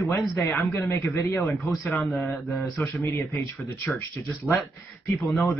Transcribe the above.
Wednesday, I'm going to make a video and post it on the social media page for the church to just let people know.